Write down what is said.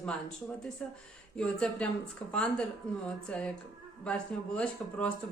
Зменшуватися. І оце прям скафандр, ну це як верхня оболочка просто.